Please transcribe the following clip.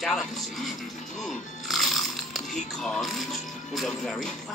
Delicacies. Pecans would look very